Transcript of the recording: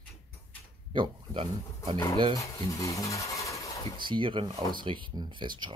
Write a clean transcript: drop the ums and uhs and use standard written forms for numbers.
Jo, und dann Paneele hinlegen, fixieren, ausrichten, festschrauben.